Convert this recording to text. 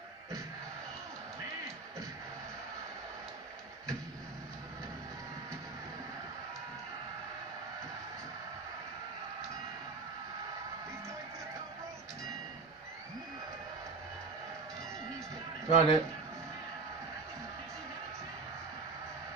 Oh, man. He's going for the top rope. Oh, he's got it. Got it. Got the win. I didn't think he had a chance.